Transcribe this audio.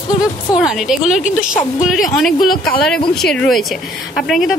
পড়বে 400। এগুলোর কিন্তু সবগুলোরই অনেকগুলো কালার এবং শেড রয়েছে। আপনারা কিন্তু।